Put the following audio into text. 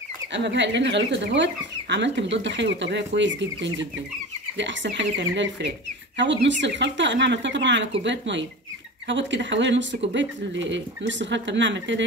اما بقى اللي أنا غليته دهوت، عملت مضاد حيوي طبيعي كويس جدا جدا، ده أحسن حاجة تعملها للفراخ. هاخد نص الخلطة، أنا عملتها طبعا على كوباية مية، هاخد كده حوالي نص كوباية، نص الخلطة اللي أنا عملتها ده.